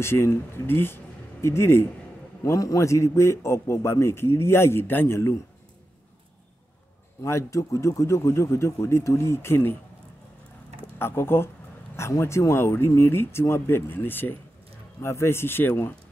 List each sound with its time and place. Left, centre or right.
0.0 s speech: left
2.4 s a man's voice: left
7.2 s a man's voice: left
11.0 s a man's voice: left
15.0 s a man's voice: left